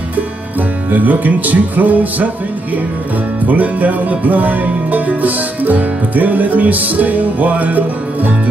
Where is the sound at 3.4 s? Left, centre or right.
Right.